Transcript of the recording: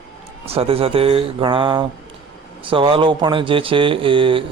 સાથે સાથે ઘણા સવાલો પણ જે છે એ.